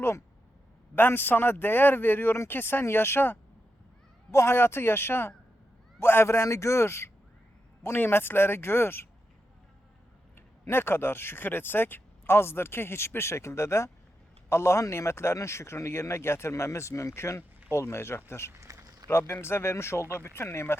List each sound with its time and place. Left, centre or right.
0.9 s a man's voice: left
10.3 s a man's voice: left
18.6 s a sound: right
19.3 s a man's voice: left